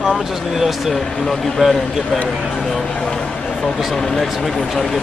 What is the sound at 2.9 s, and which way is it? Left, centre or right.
Speech, left.